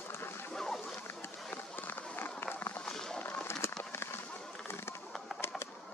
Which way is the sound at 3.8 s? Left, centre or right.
Left.